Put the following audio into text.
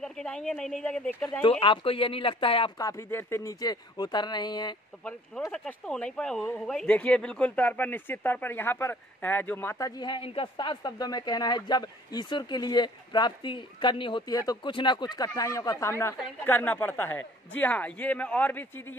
करके जाएंगे, नई नई जगह देख कर जाएंगे। तो आपको ये नहीं लगता है आप काफी देर से नीचे उतर रहे हैं? तो पर थोड़ा सा कष्ट तो होना ही पड़ा होगा ही। देखिए बिल्कुल तौर पर, निश्चित तौर पर यहाँ पर जो माता जी हैं इनका साफ शब्दों में कहना है जब ईश्वर के लिए प्राप्ति करनी होती है तो कुछ ना कुछ कठिनाइयों का सामना करना पड़ता है। जी हाँ, ये मैं और भी सीधी।